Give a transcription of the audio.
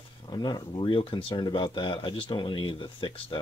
I'm not real concerned about that. I just don't want any of the thick stuff.